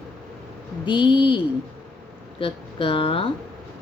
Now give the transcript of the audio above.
دی، ککا۔